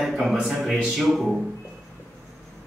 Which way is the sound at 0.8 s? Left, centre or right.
Centre.